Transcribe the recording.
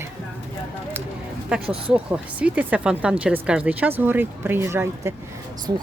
Так що Сохо світиться, фонтан через кожний час горить, приїжджайте. Слухайте.